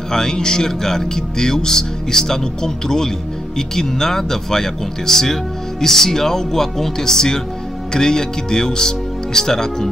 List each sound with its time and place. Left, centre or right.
0.1 s speech: centre